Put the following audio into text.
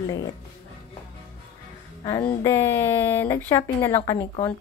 Ulit. And then, nag-shopping na lang kami konti.